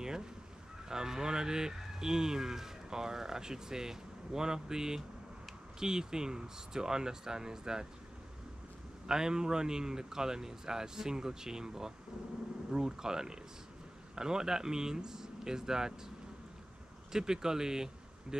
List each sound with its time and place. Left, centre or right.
0.0 s fowl: right
0.8 s speech: centre
9.0 s speech: right
17.1 s speech: right